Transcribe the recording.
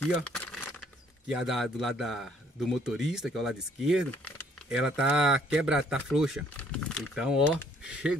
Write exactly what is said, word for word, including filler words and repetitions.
Aqui, ó, que é a da, do lado da, do motorista, que é o lado esquerdo, ela tá quebrada, tá frouxa. Então, ó, chegou.